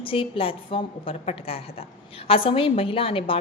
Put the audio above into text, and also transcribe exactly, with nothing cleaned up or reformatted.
નીચે પ્લેટફોર્મ ઉપર પટકાયા હતા. આ સમયે મહિલા અને બાળ